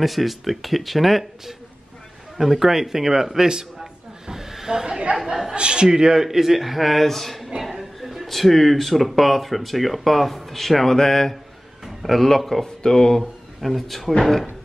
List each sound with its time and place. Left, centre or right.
0.0 s speech: centre
2.3 s a man's voice: centre
3.8 s snake: centre
5.2 s chatter: centre
5.5 s a man's voice: right
6.2 s speech: centre
7.4 s a sound: centre
8.3 s speech: centre
12.8 s speech: centre
13.6 s speech: centre